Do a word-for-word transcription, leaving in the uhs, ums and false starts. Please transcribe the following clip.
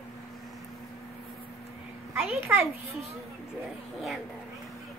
I think I'm sushi your hamburger.